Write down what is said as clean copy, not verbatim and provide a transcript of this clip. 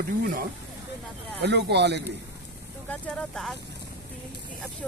တူဘူးနော်။ဘယ်လိုကွာလဲကလေး။ သူကကျတော့ဒါဒီအဖြူ။